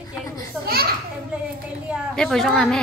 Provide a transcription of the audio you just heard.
Nplej puas zoo mas me?